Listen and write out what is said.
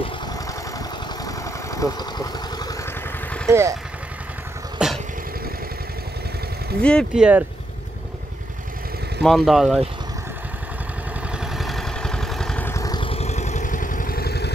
Wypier. Mandalaj.